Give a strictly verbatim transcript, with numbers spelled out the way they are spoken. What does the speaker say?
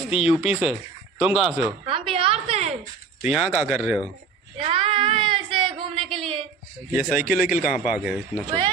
UP से। तुम कहाँ से हो? हम बिहार से हैं। तो यहाँ क्या कर रहे हो? यहाँ ऐसे घूमने के लिए। ये साइकिल वाइकिल कहाँ पर आ गए इतना छोटा?